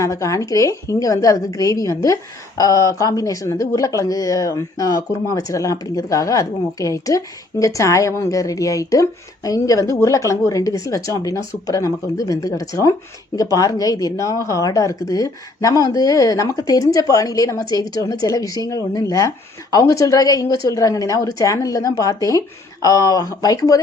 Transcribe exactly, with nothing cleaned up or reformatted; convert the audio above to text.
அதை காணிக்கிறேன். இங்கே வந்து அதுக்கு கிரேவி வந்து காம்பினேஷன் வந்து உருளைக்கிழங்கு குருமா வச்சிடலாம் அப்படிங்கிறதுக்காக அதுவும் ஓகே ஆகிட்டு, இங்கே சாயமும் இங்கே ரெடி ஆகிட்டு, இங்கே வந்து உருளைக்கிழங்கு ஒரு ரெண்டு விசில் வச்சோம் அப்படின்னா சூப்பராக நமக்கு வந்து வெந்து கிடச்சிரும். இங்கே பாருங்கள், இது என்ன ஹார்டாக இருக்குது. நம்ம வந்து நமக்கு தெரிஞ்ச பாணியிலே நம்ம செய்துட்டோம்னு சில விஷயங்கள் ஒன்றும் இல்லை. அவங்க சொல்கிறாங்க, இங்கே சொல்கிறாங்கன்னு நான் ஒரு சேனலில் தான் பார்த்தேன். வைக்கும்போதே.